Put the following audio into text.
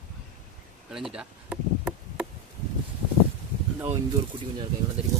களைஞ்சிட்டா. இந்த இங்கே ஒரு குட்டி கொஞ்சம் இருக்கா, இவனை தெரியுமா?